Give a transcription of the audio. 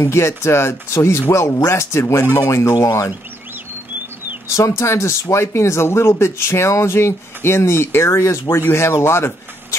Get so he's well rested when mowing the lawn. Sometimes the swiping is a little bit challenging in the areas where you have a lot of